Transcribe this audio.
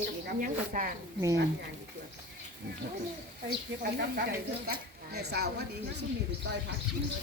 ยังก็สร้าง แม่น ไปเก็บเอา แม่สาวว่าดีซุ่มนี่ไปต้อยผักกิน.